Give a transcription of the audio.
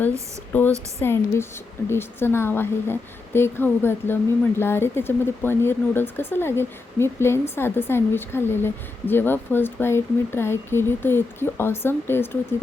Toast sandwich डिशचं नाव आहे ह्या, ते खाऊ घातलं. मी म्हटलं, अरे, त्याच्यामध्ये पनीर नूडल्स कसं लागेल? मी प्लेन साधं सँडविच खाल्लेलं आहे. जेव्हा फर्स्ट बाईट मी ट्राय केली, तर इतकी ऑसम टेस्ट होती.